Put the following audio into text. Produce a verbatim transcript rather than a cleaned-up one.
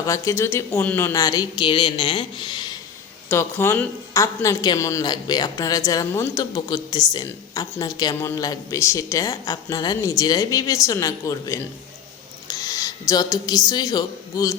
বাবাকে যদি অন্য নারী কেড়ে নেয় তখন আপনার কেমন লাগবে? আপনারা যারা মন্তব্য করতেছেন আপনার কেমন লাগবে সেটা আপনারা নিজেরাই বিবেচনা করবেন। যত কিছুই হোক গুল।